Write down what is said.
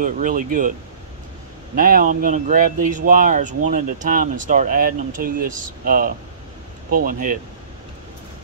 It really good. Now I'm going to grab these wires one at a time and start adding them to this pulling head.